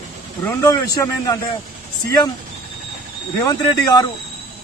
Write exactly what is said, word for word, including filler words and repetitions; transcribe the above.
రెండో విషయం ఏంటంటే, సీఎం రేవంత్ రెడ్డి గారు.